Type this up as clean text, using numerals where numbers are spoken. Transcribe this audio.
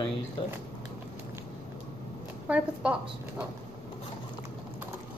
Use this? Where did I put the box? Oh.